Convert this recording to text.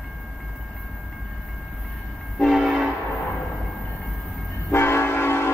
(no speech)